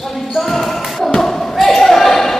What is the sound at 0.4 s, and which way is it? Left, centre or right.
Basketball bounce, centre.